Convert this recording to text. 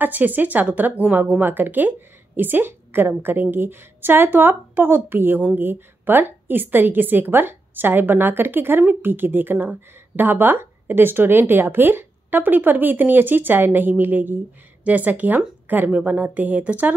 अच्छे से चारों तरफ घुमा घुमा करके इसे गर्म करेंगे। चाय तो आप बहुत पिए होंगे, पर इस तरीके से एक बार चाय बना करके घर में पी के देखना। ढाबा, रेस्टोरेंट या फिर टपड़ी पर भी इतनी अच्छी चाय नहीं मिलेगी जैसा कि हम घर में बनाते हैं। तो चारों